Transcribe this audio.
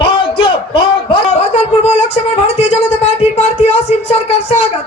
বর্ধমান পূর্ব লোকসভার ভারতীয় জনতা পার্টির প্রার্থী অসীম সরকার স্বাগত।